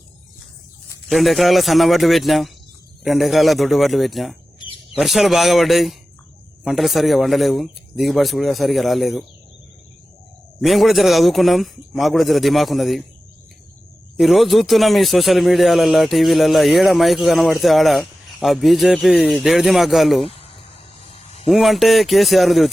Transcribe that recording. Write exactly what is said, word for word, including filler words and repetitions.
రెండు ఎకరాల సన్న వడ్లు పెట్టినా, రెండు ఎకరాల దొడ్డు వడ్లు పెట్టినా. వర్షాలు బాగా పడ్డాయి, పంటలు సరిగా వండలేవు, దిగుబడి కూడా సరిగా రాలేదు. మేము కూడా జర చదువుకున్నాం, మాకు కూడా జర దిమాకున్నది. ఈ రోజు చూస్తున్నాం ఈ సోషల్ మీడియాలల్లో, టీవీలల్లో ఏడ మైకు కనబడితే ఆడ ఆ బీజేపీ డేడు దిమాగాళ్ళు అంటే కేసీఆర్ తిడుతున్నారు.